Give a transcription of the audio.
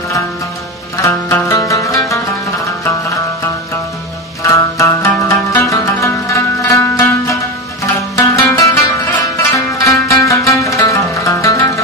(no speech)